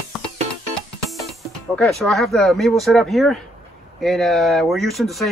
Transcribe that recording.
Okay, so I have the Mevo set up here, and we're using the same